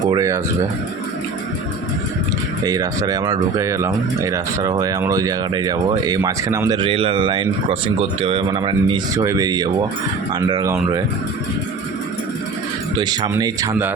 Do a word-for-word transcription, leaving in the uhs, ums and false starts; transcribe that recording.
করে আসবে। এই রাস্তাটায় আমরা ঢুকে গেলাম, এই রাস্তাটা হয়ে আমরা ওই জায়গাটায় যাব। এই মাঝখানে আমাদের rail line crossing করতে হবে, মানে আমরা নিচ হয়ে বেরিয়ে যাবো আন্ডারগ্রাউন্ড হয়ে। তো এই সামনেই ছান্দা।